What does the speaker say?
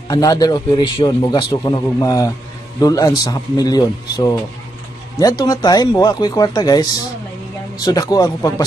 Another operation, mogasto ko na kog madulan sa half million. So niadto nga time wa ko'y kwarta, guys. So dako ang.